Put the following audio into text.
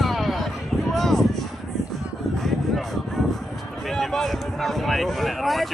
I rolled my ankle on it. I don't want you.